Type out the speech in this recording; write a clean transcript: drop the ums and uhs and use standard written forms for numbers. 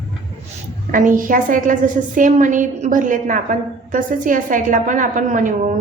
आणि ह्या साईडला जसं सेम मणी भरलेत ना आपण, तसंच या साईडला पण आपण मणी ओवून.